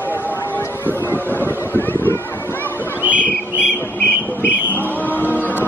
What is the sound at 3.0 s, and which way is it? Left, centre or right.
Bird, right.